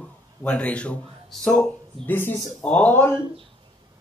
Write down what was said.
1 ratio. So this is all.